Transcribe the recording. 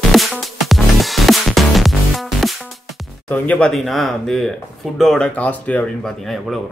So இங்கே பார்த்தீங்கன்னா வந்து ஃபுட்டோட காஸ்ட்டு அப்படின்னு பார்த்தீங்கன்னா எவ்வளோ?